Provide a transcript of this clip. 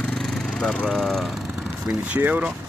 per 15 euro.